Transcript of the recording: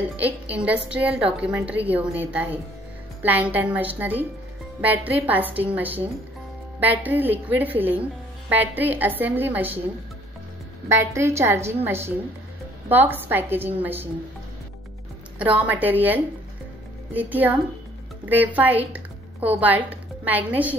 एक industrial documentary घेऊन येत आहे. Plant and machinery, battery pasting machine, battery liquid filling, battery assembly machine, battery charging machine, box packaging machine. Raw material: lithium, graphite, cobalt, magnesium.